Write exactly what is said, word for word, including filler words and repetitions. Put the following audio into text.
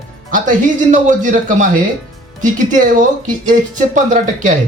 आता ही जी नव्वद जी रक्कम आहे ती किती आहे हो, की एकशे पंधरा टक्के आहे.